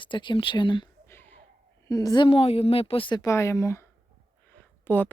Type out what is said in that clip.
Ось таким чином. Зимою ми посипаємо попіл.